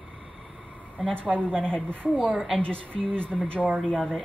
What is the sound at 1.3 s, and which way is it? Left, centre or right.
Speech, right.